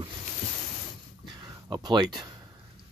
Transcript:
A plate.